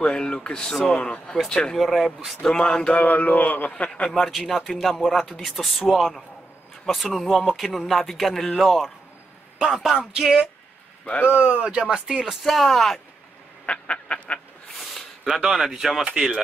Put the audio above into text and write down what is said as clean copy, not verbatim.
Quello che sono. Questo è il mio rebus, domandalo a loro. Emarginato, innamorato di sto suono, ma sono un uomo che non naviga nell'oro. Pam pam, yeah! Bello. Oh, Jamasteel, lo sai! La donna di Jamasteel.